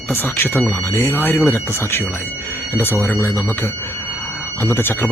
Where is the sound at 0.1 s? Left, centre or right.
Left.